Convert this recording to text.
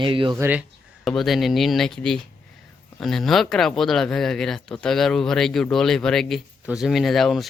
આવી ગયો ઘરે, બધાને નીંદ નાખી દી અને નકરા પોદળા ભેગા કર્યા. તો તગારું ભરાઈ ગયું, ડોલી ભરાઈ ગઈ. તો જમીને જવાનું.